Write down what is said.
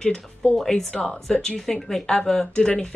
4 A stars, but do you think they ever did anything